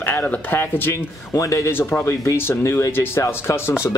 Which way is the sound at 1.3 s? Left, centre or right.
Left.